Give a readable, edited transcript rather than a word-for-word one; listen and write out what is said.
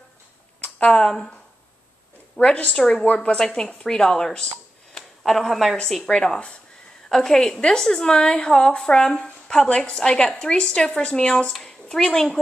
Register reward was, I think, $3. I don't have my receipt right off. Okay, this is my haul from Publix. I got 3 Stouffer's meals, 3 Lean.